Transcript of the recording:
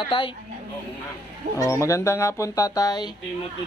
Tatay. Oh, magandang hapon, tatay.